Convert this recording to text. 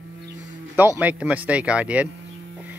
Don't make the mistake I did.